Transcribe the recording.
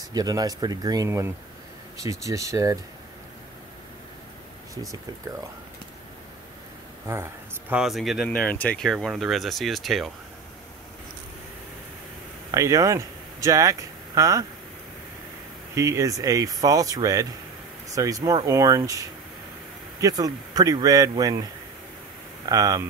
Get a nice pretty green when she's just shed. She's a good girl. All right, let's pause and get in there and take care of one of the reds. I see his tail. How you doing, Jack? Huh? He is a false red, so he's more orange. Gets a pretty red when